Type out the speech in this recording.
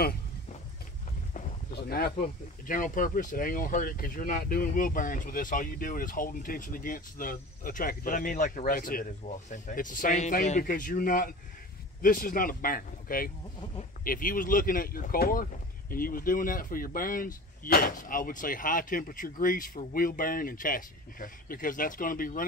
Just a Napa, general purpose. It ain't gonna hurt it because you're not doing wheel bearings with this. All you do is holding tension against the track adjuster. But I mean, like the rest of it as well. Same thing. It's the same thing because you're not. This is not a bearing, okay? If you was looking at your car and you was doing that for your bearings, yes, I would say high temperature grease for wheel bearing and chassis. Okay. Because that's going to be running.